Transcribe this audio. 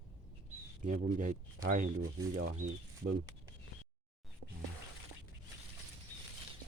เนี่ยผมจะถ่ายให้ดูผมจะเอาให้เบิ่ง